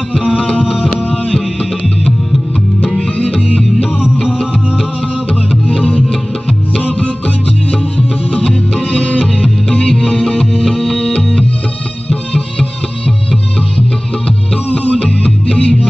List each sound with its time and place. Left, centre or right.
3.0 s music: left
8.9 s music: left
9.4 s music: left
12.1 s music: left
13.7 s music: left
15.0 s music: left